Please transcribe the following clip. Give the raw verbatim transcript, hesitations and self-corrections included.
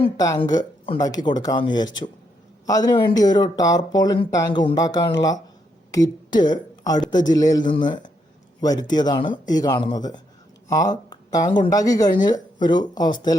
Tank ഉണ്ടാക്കി കൊടുക്കാമെന്ന് വിചാരിച്ചു. അതിനുവേണ്ടി ഒരു ടാർപോളിൻ ടാങ്ക് ഉണ്ടാക്കാനുള്ള കിറ്റ് അടുത്ത ജില്ലയിൽ നിന്ന് വരുത്തിയതാണ് ഈ കാണുന്നത്. ആ ടാങ്ക് ഉണ്ടാക്കി കഴിഞ്ഞ് ഒരു അവസ്ഥയിൽ.